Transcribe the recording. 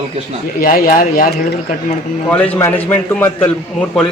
ಯಾರು ಯಾರು ಹೇಳಿದ್ರು ಕಟ್ ಮಾಡ್ಕೊಂಡು? ಕಾಲೇಜ್ ಮ್ಯಾನೇಜ್ಮೆಂಟು ಮತ್ತು ಅಲ್ಲಿ ಮೂರು ಪೊಲೀಸ್.